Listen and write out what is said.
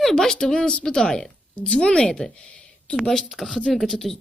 Ну, бачите, воно нас питає. Дзвонити. Тут, бачите, така хатинка, це.